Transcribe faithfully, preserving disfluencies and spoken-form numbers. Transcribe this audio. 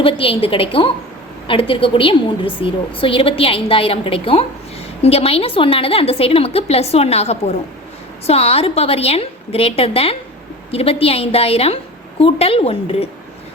இருபத்தி ஐந்து கிடைக்கும். அடுத்து இருக்கக்கூடிய மூன்று ஜீரோ. ஸோ இருபத்தி ஐந்தாயிரம் கிடைக்கும். இங்கே மைனஸ் ஒன்னானது அந்த சைடு நமக்கு ப்ளஸ் ஒன் ஆக போகிறோம். ஸோ ஆறு power n greater than இருபத்தி ஐந்தாயிரம் கூட்டல் ஒன்று.